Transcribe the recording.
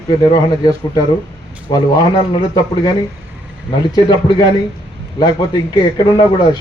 నిర్వహణ చేసుకుంటారు. వాళ్ళు వాహనాలు నడిచేటప్పుడు కానీ, నడిచేటప్పుడు కానీ, లేకపోతే ఇంకా ఎక్కడున్నా కూడా.